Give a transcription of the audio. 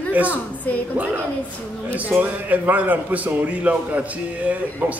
C'est comme ça qu'elle est surnommée. Elle vend un peu son riz là au quartier. Bon,